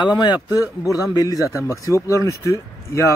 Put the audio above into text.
Yağlama yaptı. Buradan belli zaten bak. Sibopların üstü yağ.